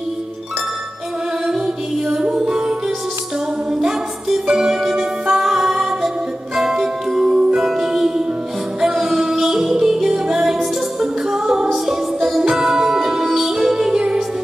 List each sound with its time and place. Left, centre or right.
2.2 s music: right
3.7 s music: centre
10.4 s music: centre